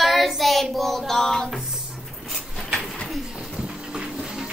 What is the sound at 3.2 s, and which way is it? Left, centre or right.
Music, centre.